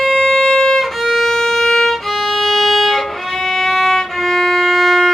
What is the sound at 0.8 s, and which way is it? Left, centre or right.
Violin, centre.